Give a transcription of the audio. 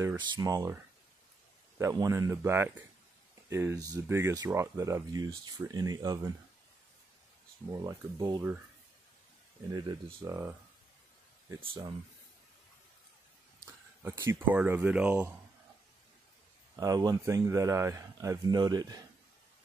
They were smaller. That one in the back is the biggest rock that I've used for any oven. It's more like a boulder, and it's a key part of it all. One thing that I've noted.